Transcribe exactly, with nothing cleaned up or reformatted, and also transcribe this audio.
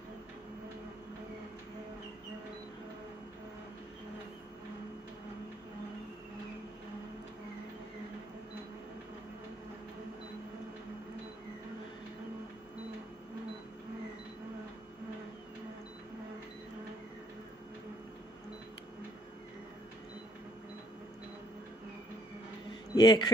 Yeah,